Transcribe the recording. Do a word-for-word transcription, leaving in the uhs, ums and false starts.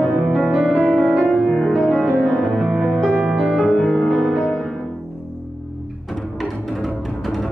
(no speech)